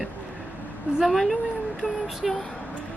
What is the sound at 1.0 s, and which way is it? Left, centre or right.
A woman's voice, centre.